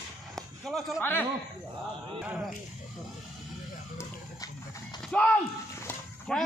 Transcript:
চলো চলো। চল।